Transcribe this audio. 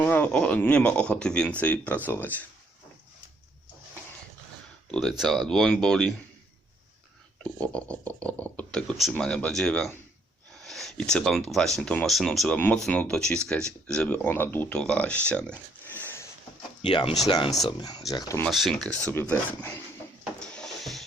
Nie ma ochoty więcej pracować. Tutaj cała dłoń boli. Tu od tego trzymania badziewia. I trzeba właśnie tą maszyną trzeba mocno dociskać, żeby ona dłutowała ścianę. Ja myślałem sobie, że jak tą maszynkę sobie wezmę.